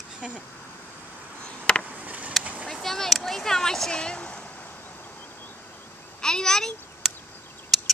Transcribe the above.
Would somebody please tie my shoe? Anybody?